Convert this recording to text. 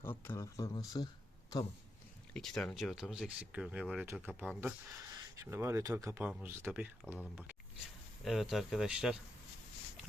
Alt taraflar nasıl? Tamam. İki tane cıvatamız eksik görünüyor varyatör kapağında. Şimdi varyatör kapağımızı da bir alalım bak. Evet arkadaşlar.